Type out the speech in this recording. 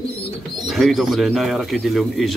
نحيدهم من هنايا راه كيدير لهم.